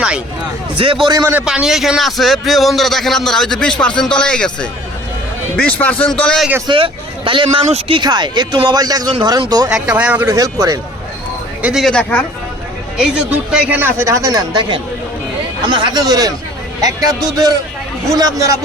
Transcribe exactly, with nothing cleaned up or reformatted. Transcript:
নাই। যে পরিমাণে পানি এখানে আছে প্রিয় বন্ধুরা, দেখেন আপনারা, ওই যে বিশ পার্সেন্ট তলায় গেছে, বিশ পার্সেন্ট তলায় গেছে। তাহলে মানুষ কি খায়? একটু মোবাইলটা একজন ধরেন তো, একটা ভাই আমাকে একটু হেল্প করেন। এদিকে দেখান, এই যে দুধটা এখানে আছে, এটা হাতে নেন, দেখেন আমার হাতে ধরেন, একটা দুধের গুণ আপনারা।